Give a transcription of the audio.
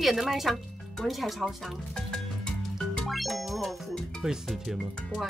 点的麦香，闻起来超香，很好吃。会死甜吗？不会。